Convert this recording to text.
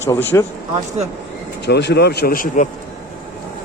Çalışır. Açtı. Çalışır abi, çalışır bak.